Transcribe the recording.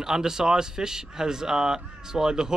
Undersized fish has swallowed the hook.